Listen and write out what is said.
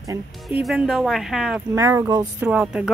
And even though I have marigolds throughout the